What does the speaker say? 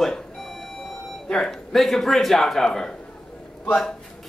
There. Make a bridge out of her. But.